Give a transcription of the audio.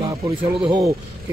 La policía lo dejó.